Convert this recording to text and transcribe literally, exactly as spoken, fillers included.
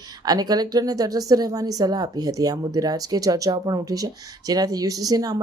અને કલેક્ટરને તટસ્થ રહેવાની સલાહ આપી હતી. આ મુદ્દે રાજકીય ચર્ચાઓ પણ ઉઠી છે, જેનાથી યુસીસીના.